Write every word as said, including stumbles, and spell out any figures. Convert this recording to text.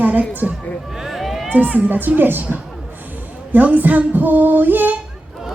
알았죠? 좋습니다. 준비하시고. 영산포에.